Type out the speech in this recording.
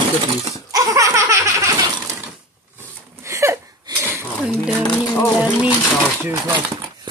Cookies. Ang dami, ang dami. Oh, shoes, look.